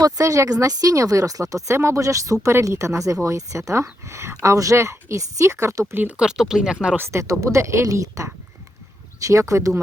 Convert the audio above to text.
Оце ж як з насіння виросла, то це, мабуть, ж супереліта називається, так? А вже із цих картоплин як наросте, то буде еліта. Чи як ви думаєте?